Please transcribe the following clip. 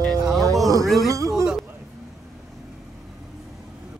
Elmo really pulled up.